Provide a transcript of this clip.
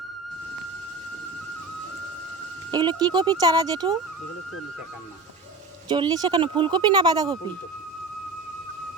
এগুলো কি কপি চারা জেঠু? এগুলো 40 51। 40 51। ফুলকপি না বাঁধাকপি? ফুলকপি।